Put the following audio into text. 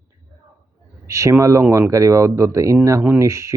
সীমা লঙ্ঘনকারী বা উদ্ধত। ইন্নাহু।